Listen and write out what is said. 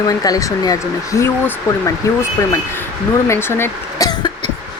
Collection নেওয়ার জন্য। Huge পরিমাণ, হিউজ পরিমাণ নূর ম্যানশনের।